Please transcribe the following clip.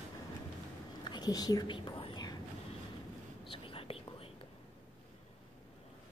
I can hear people in there. So we gotta be quick.